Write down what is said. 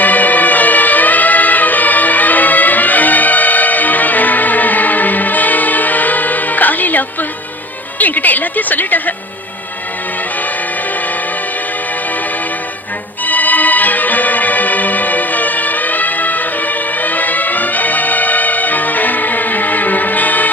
காலையில அப்பு என்கிட்ட எல்லாத்தையும் சொல்லிட்டாங்க.